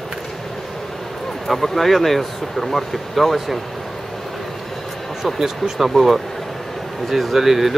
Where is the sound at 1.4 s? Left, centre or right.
Centre.